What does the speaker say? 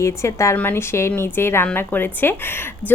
দিয়েছে, তার মানে সে নিজেই রান্না করেছে।